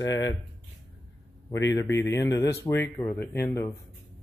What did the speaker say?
Said would either be the end of this week or the end of